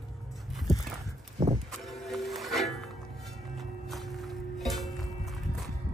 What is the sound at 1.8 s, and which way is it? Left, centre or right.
Music, centre.